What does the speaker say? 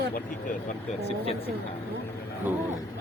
วันที่เกิดวันเกิด 17 สิงหา โอ้ย